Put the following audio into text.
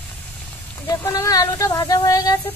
দেখুন আমার আলুটা ভাজা হয়ে গেছে।